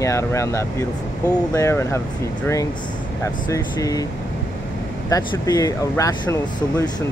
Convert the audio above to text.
Out around that beautiful pool there and have a few drinks, have sushi. That should be a rational solution.